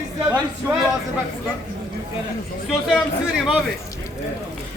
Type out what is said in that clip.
Var hazır bak burada. İstiyorsan hamsi vereyim abi.